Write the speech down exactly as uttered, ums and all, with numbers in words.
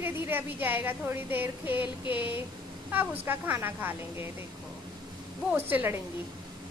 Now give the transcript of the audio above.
धीरे धीरे अभी जाएगा, थोड़ी देर खेल के अब उसका खाना खा लेंगे। देखो वो उससे लड़ेंगी।